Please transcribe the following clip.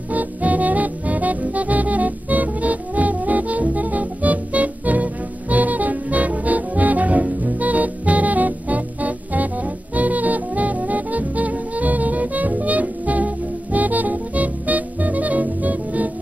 (no speech)